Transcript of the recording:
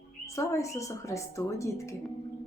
Слава Ісусу Христу, дітки!